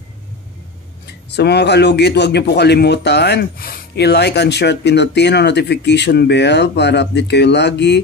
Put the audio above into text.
So mga kalugit, huwag niyo po kalimutan i-like and share at pindutin ang notification bell para update kayo lagi.